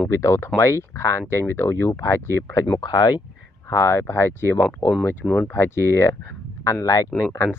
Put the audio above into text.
វីដេអូថ្មីខានចេញវីដេអូយូរប្រហែលជាភ្លេចមុខហើយ ហើយប្រហែលជាបងប្អូនមួយចំនួនប្រហែលជា unlike និង